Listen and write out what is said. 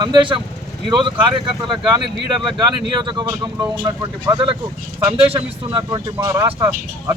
సందేశం ఈరోజు కార్యకర్తలకు కానీ, లీడర్లకు కానీ, నియోజకవర్గంలో ఉన్నటువంటి ప్రజలకు సందేశం ఇస్తున్నటువంటి మా రాష్ట్ర.